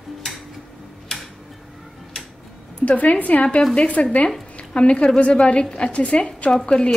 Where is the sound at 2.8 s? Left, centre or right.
Left.